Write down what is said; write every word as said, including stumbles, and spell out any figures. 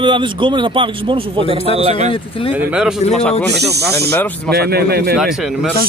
Να δεις γκόμενες να πάμε να βγεις μόνος σου βόλτα, ρε μαλάκα. Ενημέρωσε ότι μας ακούνε. Ενημέρωσε ότι μας ακούνε. Ναι, ναι, ναι, ναι. Εντάξει, ενημέρωσε.